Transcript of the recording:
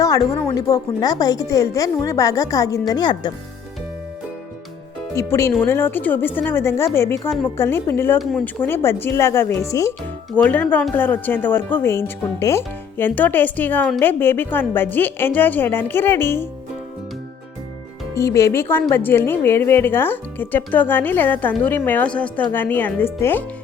అడుగున ఉండిపోకుండా పైకి తేలితే నూనె బాగా కాగిందని అర్థం. ఇప్పుడు ఈ నూనెలోకి చూపిస్తున్న విధంగా బేబీకార్న్ ముక్కల్ని పిండిలోకి ముంచుకుని బజ్జీల్లాగా వేసి golden brown colour వచ్చేంత వరకు వేయించుకుంటే ఎంతో టేస్టీగా ఉండే baby corn bajji enjoy చేయడానికి రెడీ. ఈ బేబీకార్న్ బజ్జీల్ని వేడివేడిగా కెచప్తో కానీ లేదా తందూరి మయో సాస్తో కానీ అందిస్తే.